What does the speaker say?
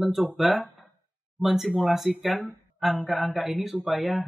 Mencoba mensimulasikan angka-angka ini supaya